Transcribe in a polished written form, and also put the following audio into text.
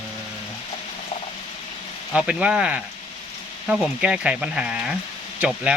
เอาเป็นว่า ถ้าผมแก้ไขปัญหาจบแล้ว